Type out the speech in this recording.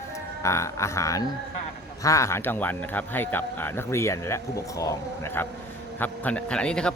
อาหาร ผ้าอาหารกลางวันนะครับ ให้กับนักเรียนและผู้ปกครองนะครับ ครับขณะนี้นะครับ